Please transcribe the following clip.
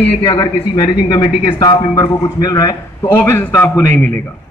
है कि अगर किसी मैनेजिंग कमेटी के स्टाफ मेंबर को कुछ मिल रहा है तो ऑफिस स्टाफ को नहीं मिलेगा।